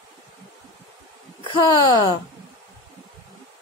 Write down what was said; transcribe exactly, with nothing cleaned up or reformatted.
ख।